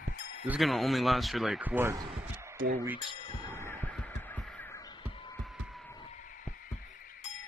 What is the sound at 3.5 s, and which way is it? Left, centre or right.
Fowl, centre.